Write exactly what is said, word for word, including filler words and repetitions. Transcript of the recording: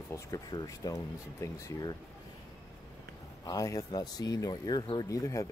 Scripture stones and things here. Eye hath not seen, nor ear heard, neither have